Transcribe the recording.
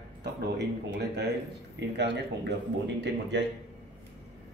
Tốc độ in cũng lên tới, in cao nhất cũng được 4 inch trên một giây.